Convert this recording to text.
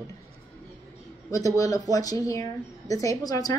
With the Wheel of Fortune here, the tables are turned.